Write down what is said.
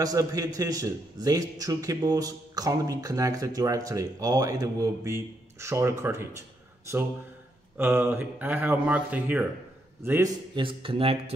Just pay attention, these two cables can't be connected directly or it will be short-circuited. So I have marked here. This is connected.